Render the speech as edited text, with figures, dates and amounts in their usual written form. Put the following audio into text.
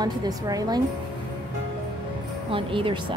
Onto this railing on either side.